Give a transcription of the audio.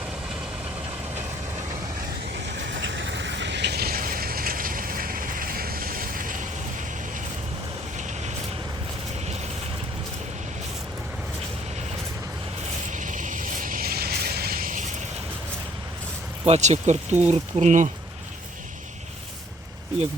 5 acre तूर पूर्ण एक.